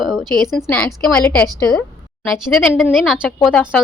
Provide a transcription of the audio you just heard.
చేసిన స్నాక్స్కి మళ్ళీ టెస్ట్. నచ్చితే తింటుంది, నచ్చకపోతే అస్సలు.